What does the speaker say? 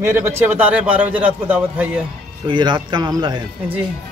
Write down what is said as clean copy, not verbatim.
मेरे बच्चे बता रहे हैं 12 बजे रात को दावत खाई है। तो ये रात का मामला है? जी।